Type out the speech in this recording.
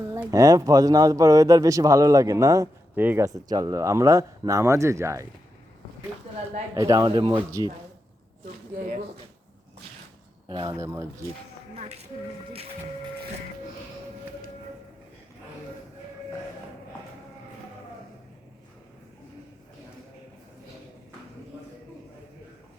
হ্যাঁ, ফজর নামাজ পর ওয়েদার বেশি ভালো লাগে না? ঠিক আছে, চলো আমরা নামাজে যাই। এটা আমাদের মসজিদ, এটা আমাদের মসজিদ।